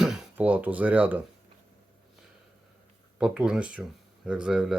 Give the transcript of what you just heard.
плату заряда потужністю, як заявляє.